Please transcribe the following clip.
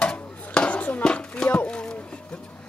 Es riecht so nach Bier und.